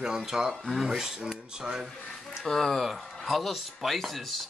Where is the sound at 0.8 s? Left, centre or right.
Centre.